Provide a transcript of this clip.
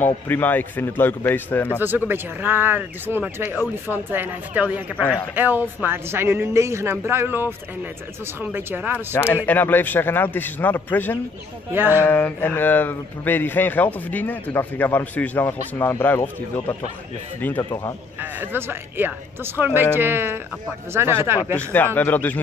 Prima, ik vind het leuke beesten. Maar Het was ook een beetje raar. Er stonden maar twee olifanten en hij vertelde: ja, ik heb er eigenlijk 11, maar er zijn er nu negen naar een bruiloft. En het was gewoon een beetje een rare sfeer. Ja, en hij bleef zeggen: nou, this is not a prison. En we proberen hier geen geld te verdienen. Toen dacht ik: ja, waarom stuur je ze dan in godsnaam naar een bruiloft? Je wilt daar toch, je verdient daar toch aan. Ja, het was gewoon een beetje apart. We zijn er uiteindelijk Was apart. Dus, ja, weggegaan. we hebben dat dus niet.